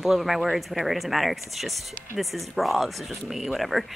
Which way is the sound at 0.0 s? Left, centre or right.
Centre.